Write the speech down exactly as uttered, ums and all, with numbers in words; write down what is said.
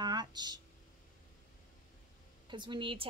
Notch, 'cause we need to